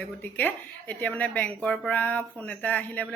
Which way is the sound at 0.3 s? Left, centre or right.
Left.